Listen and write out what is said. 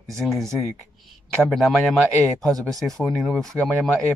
Zingenzeki. Mhlambe namanye ama-app azobe esefonini, kube kufika amanye ama-app.